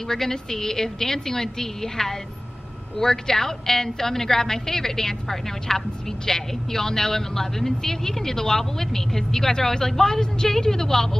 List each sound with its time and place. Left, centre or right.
0.1 s a woman's voice: centre